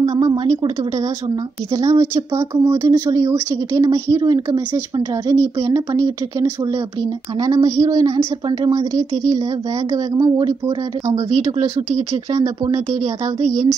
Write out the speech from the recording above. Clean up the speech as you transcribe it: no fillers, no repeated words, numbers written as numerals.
உங்க அம்மா மணி கொடுத்து விட்டதா சொன்னான். இதெல்லாம் வச்சு பார்க்கும்போதுன்னு சொல்லி யோசிச்சுக்கிட்டே நம்ம ஹீரோயினுக்கு மெசேஜ் பண்றாரு, நீ இப்போ என்ன பண்ணிக்கிட்டு இருக்கேன்னு சொல்லு அப்படின்னு. ஆனா நம்ம ஹீரோயின் ஆன்சர் பண்ற மாதிரியே தெரியல. வேக வேகமா ஓடி போறாரு. அவங்க வீட்டுக்குள்ள சுத்திக்கிட்டு இருக்கிற அந்த பொண்ணை தேடி, அதாவது என்.